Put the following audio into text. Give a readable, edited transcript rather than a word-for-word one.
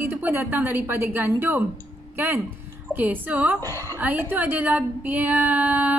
Itu pun datang daripada gandum, kan? Okey, so itu adalah.